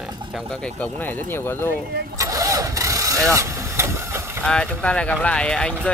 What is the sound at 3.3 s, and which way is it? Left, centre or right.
Vehicle, right.